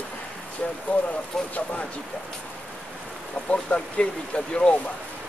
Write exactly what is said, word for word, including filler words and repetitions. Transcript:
C'è ancora la porta magica, la porta alchemica di Roma.